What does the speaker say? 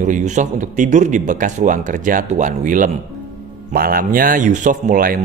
Yusuf untuk tidur di bekas ruang kerja Tuan Willem. Malamnya Yusuf mulai